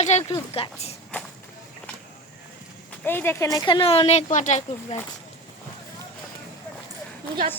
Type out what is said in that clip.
Waterproof গাছ। এই দেখেন, এখানে অনেক ওয়াটারপ্রুফ গাছ।